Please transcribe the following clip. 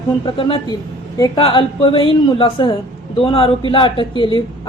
खून प्रकरणातील एका अल्पवयीन मुलासह दोन आरोपीला अटक केली.